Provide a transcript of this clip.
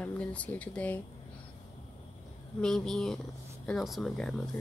I'm gonna see her today. Maybe, and also my grandmother.